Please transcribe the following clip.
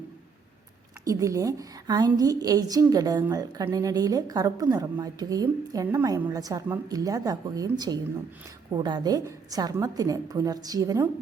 ഇതിലെ anti ageing ഘടകങ്ങൾ കണ്ണിനടിയിലെ കറുപ്പ് നിറം മാറ്റുകയും എണ്ണമയമുള്ള ചർമ്മം ഇല്ലാതാക്കുകയും ചെയ്യുന്നു. കൂടാതെ ചർമ്മത്തിന് പുനർജീവനവും.